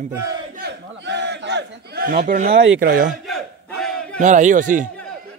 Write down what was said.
No, pero no era ahí, creo yo. No era ahí, ¿o sí?